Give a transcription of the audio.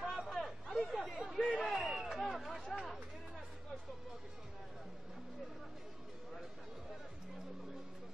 Bine! Așa!